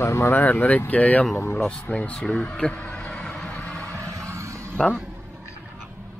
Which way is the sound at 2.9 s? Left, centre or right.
Centre.